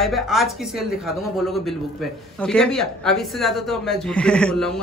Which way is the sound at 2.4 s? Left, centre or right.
Centre.